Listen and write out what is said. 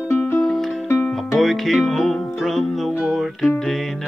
My boy came home from the war today.